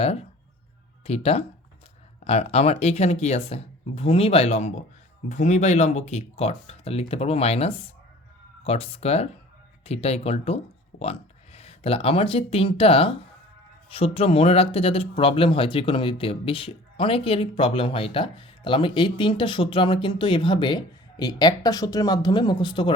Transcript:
Theta. আর আমার এখানে কি আছে? ভূমি বাই লম্ব। ভূমি বাই লম্ব কি? কট। তাহলে লিখতে পারবো minus cot square theta equal to 1। তাহলে আমার যে তিনটা সূত্র মনে রাখতে যাদের প্রবলেম হয় ত্রিকোণমিতিতে, বেশি অনেকেরই প্রবলেম হয় এটা, তাহলে আমি এই তিনটা সূত্র আমরা কিন্তু এভাবে এই একটা সূত্রের মাধ্যমে মুখস্থ করে।